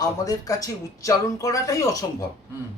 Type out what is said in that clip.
আমাদের কাছে উচ্চারণ করাটাই অসম্ভব।